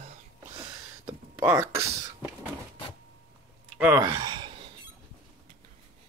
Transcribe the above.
The box. Ugh.